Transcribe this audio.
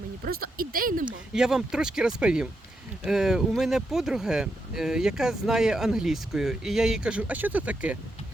Мені просто ідей нема. Я вам трошки розповім. У мене подруга, яка знає англійською, і я їй кажу: "А що це таке?"